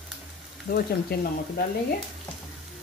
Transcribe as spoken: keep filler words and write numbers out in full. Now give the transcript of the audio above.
दो चमचे नमक डालेंगे।